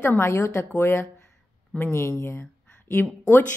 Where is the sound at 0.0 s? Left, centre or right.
Left.